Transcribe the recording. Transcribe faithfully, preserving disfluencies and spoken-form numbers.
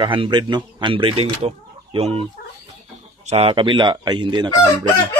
Handbreed, no? Handbreeding ito. Yung sa kabila ay hindi naka-handbreed, no?